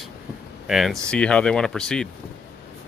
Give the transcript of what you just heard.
and see how they want to proceed.